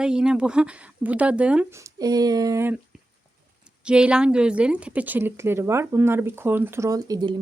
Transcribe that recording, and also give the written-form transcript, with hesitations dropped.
Yine bu budadığım ceylan gözlerin tepe çelikleri var. Bunları bir kontrol edelim.